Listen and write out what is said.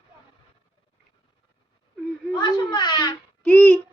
কি?